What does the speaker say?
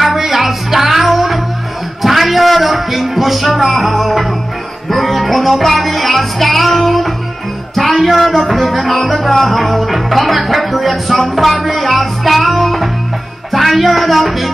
Barriers down, tired of being pushed around. Break on the barriers down, tired of living on the ground. Come and break some barriers down, tired of being.